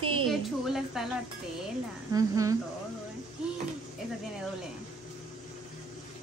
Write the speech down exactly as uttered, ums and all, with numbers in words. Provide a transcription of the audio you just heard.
Sí. Qué chula está la tela. Uh-huh. Todo, ¿eh? Esa tiene doble.